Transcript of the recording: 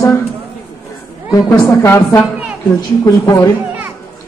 Con questa carta che è il 5 di cuori.